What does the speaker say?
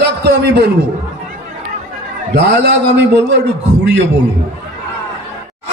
তো আমি বলবো, ডায়ালগ আমি বলবো, একটু ঘুরিয়ে বলবো।